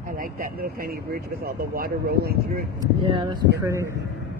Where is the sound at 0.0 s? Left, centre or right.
Right.